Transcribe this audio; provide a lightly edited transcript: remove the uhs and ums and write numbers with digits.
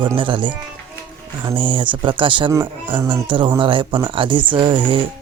उघडण्यात आले आणि याचं प्रकाशन नंतर होणार आहे, पण आधीच हे.